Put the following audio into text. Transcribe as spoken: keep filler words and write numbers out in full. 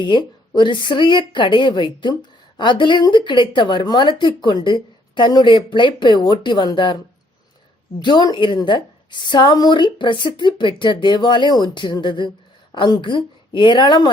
ஒரு சிறிய கடையை வைத்து அதிலிருந்து கிடைத்த வருமானத்தை கொண்டு தன்னுடைய பிழைப்பை ஓட்டி வந்தார். ஜோன் இருந்த சாமூரில் பிரசித்தி பெற்ற தேவாலயம் ஒன்றிருந்தது. அங்கு ஏராளமான.